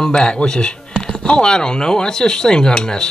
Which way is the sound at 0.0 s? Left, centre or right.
Left.